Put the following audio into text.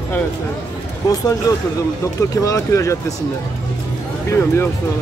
Evet. Bostancı'da oturdum. Doktor Kemal Akyüler Caddesi'nde. Bilmiyorum, biliyor musun?